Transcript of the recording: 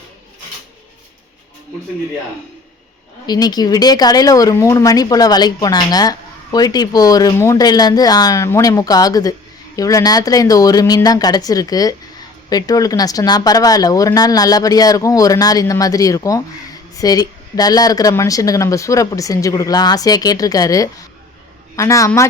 இன்னைக்கு விடிய காலையில் ஒரு 3 மணி போல் வலைக்கு போனாங்க. போயிட்டு இப்போது ஒரு 3:30லேருந்து 3:45 ஆகுது. இவ்வளோ நேரத்தில் இந்த ஒரு மீன் தான் கிடச்சிருக்கு. பெட்ரோலுக்கு நஷ்டம் தான், பரவாயில்ல. ஒரு நாள் நல்லபடியாக இருக்கும், ஒரு நாள் இந்த மாதிரி இருக்கும். சரி, டல்லாக இருக்கிற மனுஷனுக்கு நம்ம சூறப்புட்டு செஞ்சு கொடுக்கலாம், ஆசையாக கேட்டிருக்காரு. ஆனால் அம்மா.